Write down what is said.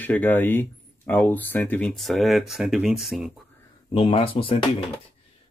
Chegar aí aos 127, 125, no máximo 120.